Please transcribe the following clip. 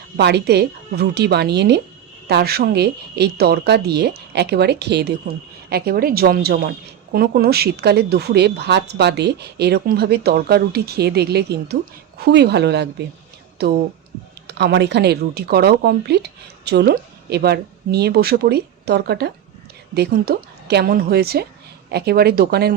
বাড়িতে রুটি বানিয়ে নিন, তার সঙ্গে এই তড়কা দিয়ে একেবারে খেয়ে দেখুন, একেবারে জমজমাট। কোনো কোনো শীতকালের দুপুরে ভাত বাদে এরকমভাবে তড়কা রুটি খেয়ে দেখলে কিন্তু খুবই ভালো লাগবে। তো আমার এখানে রুটি করাও কমপ্লিট। চলুন এবার নিয়ে বসে পড়ি তড়কাটা। দেখুন তো কেমন হয়েছে, একেবারে দোকানের।